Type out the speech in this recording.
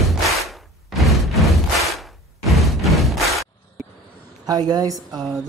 Hi guys,